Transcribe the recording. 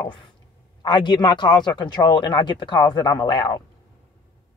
I get my calls are controlled and I get the calls that I'm allowed.